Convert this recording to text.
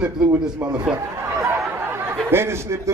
Slip through with this motherfucker. They just slipped through.